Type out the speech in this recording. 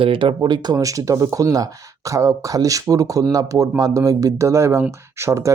এটার পরীক্ষা অনুষ্ঠিত হবে খুলনা খালিশপুর খুলনা পোর্ট মাধ্যমিক বিদ্যালয় এবং সরকারি।